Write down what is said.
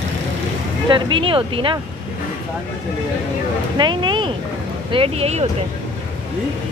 चर्बी नहीं होती ना? नहीं नहीं, रेट यही होते हैं।